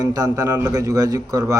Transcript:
তান তানোর লগে যোগাযোগ করবা।